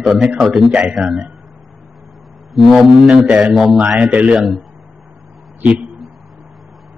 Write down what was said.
ตนให้เข้าถึงใจเท่านั้น งมตั้งแต่งมงายตั้งแต่เรื่อง จิต